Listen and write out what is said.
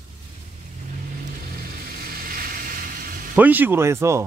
번식으로 해서.